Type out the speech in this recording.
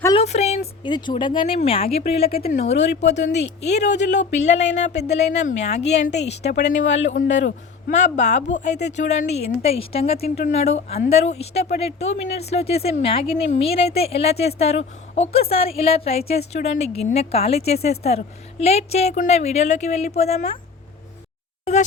Hello friends, ఇది చూడగానే Maggi ప్రియులకైతే నోరూరిపోతుంది. ఈ రోజుల్లో పిల్లలైనా పెద్దలైనా మ్యాగీ అంటే ఇష్టపడని వాళ్ళు ఉండరు. మా బాబు అయితే చూడండి ఎంత ఇష్టంగా తింటున్నాడో. అందరూ ఇష్టపడే 2 మినిట్స్లో చేసే మ్యాగీని మీరైతే ఎలా చేస్తారు? ఒక్కసారి ఇలా ట్రై చేసి చూడండి, గిన్నె ఖాళీ చేసేస్తారు. లేట్ చేయకుండా వీడియోలోకి వెళ్ళిపోదామా?